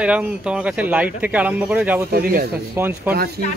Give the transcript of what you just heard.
এরকম তোমার কাছে লাইট থেকে আরম্ভ করে যাবতীয় জিনিস, স্পঞ্জ ফঞ্জ।